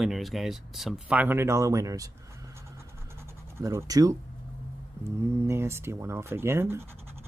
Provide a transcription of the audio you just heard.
Winners, guys. Some $500 winners. Little two. Nasty one off again.